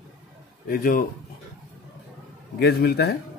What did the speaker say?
ये जो गेज मिलता है।